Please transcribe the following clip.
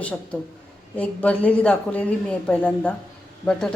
शकतो. एक भरलेली दाखवलेली मी पहिल्यांदा बटाटा.